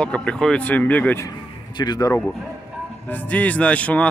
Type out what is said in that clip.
Приходится им бегать через дорогу. Здесь, значит, у нас.